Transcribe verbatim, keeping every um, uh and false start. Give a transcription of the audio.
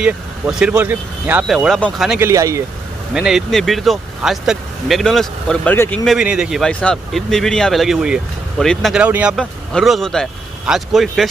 है वो सिर्फ और सिर्फ यहाँ पे वड़ा पाव खाने के लिए आई है। मैंने इतनी भीड़ तो आज तक मैकडोनल्ड्स और बर्गर किंग में भी नहीं देखी भाई साहब, इतनी भीड़ यहाँ पे लगी हुई है और इतना क्राउड यहाँ पे हर रोज़ होता है। आज कोई फेस्ट।